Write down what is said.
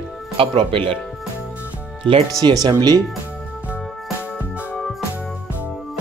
A propeller. Let's see assembly.